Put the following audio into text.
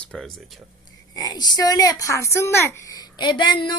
Süper zeka. İşte öyle yaparsın da ben ne